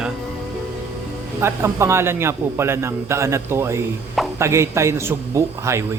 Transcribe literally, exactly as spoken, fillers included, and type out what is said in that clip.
At ang pangalan nga po pala ng daan na to ay Tagaytay Nasugbu Highway.